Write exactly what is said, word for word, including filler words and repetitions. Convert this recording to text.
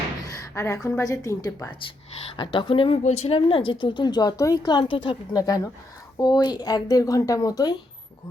আর এখন বাজে তিনটে পাঁচ। আর তখন আমি বলছিলাম না যে তুলতুল যতই ক্লান্ত থাকুক না কেন, ওই এক দেড় ঘন্টা মতোই।